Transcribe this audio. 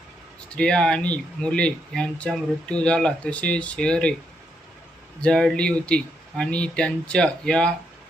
स्त्रिया आणि मुले यांचा मृत्यू झाला. तसेच शहरे जाळली होती आणि त्यांच्या या.